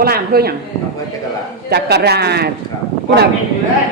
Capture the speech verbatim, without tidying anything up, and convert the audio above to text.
ราชอำเภออย่าง อำเภอจักราช จักราช ครับ คุณอะ